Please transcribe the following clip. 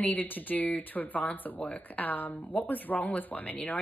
Needed to do to advance at work. What was wrong with women? You know,